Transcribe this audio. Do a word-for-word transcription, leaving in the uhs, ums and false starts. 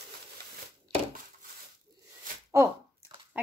Oh, I